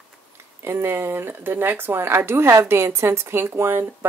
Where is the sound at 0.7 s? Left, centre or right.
Right.